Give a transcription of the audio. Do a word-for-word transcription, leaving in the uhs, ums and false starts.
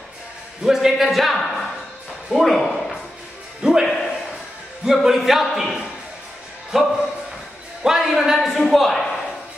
Due skater jump. Uno, due, due poliziotti. Hop. Qua devi mandarmi sul cuore.